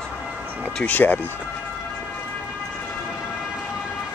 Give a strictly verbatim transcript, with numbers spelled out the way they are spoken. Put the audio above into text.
Not too shabby.